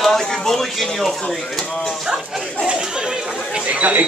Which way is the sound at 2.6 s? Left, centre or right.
Centre.